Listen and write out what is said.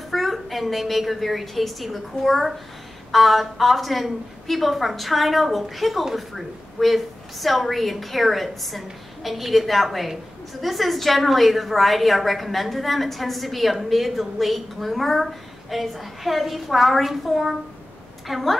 Fruit, and they make a very tasty liqueur. Often people from China will pickle the fruit with celery and carrots and eat it that way. So this is generally the variety I recommend to them. It tends to be a mid to late bloomer, and it's a heavy flowering form. And one